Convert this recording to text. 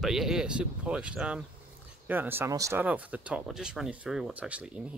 But yeah, super polished. Go out in the sun. I'll start off at the top. I'll just run you through what's actually in here.